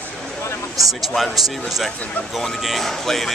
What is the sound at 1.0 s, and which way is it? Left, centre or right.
Speech, centre.